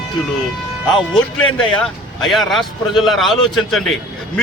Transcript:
ఆ ఓట్లేందయ్యా? అయ్యా రాష్ట్ర ప్రజలారా ఆలోచించండి.